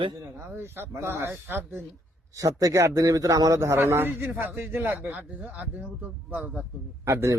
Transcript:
আমি 7 দিন। 7 থেকে 8 দিনের ভিতরে আমারও ধারণা। 30 দিন, 35 দিন লাগবে। 8 দিনের ভিতর বাজারজাত করবো। 8 দিনের।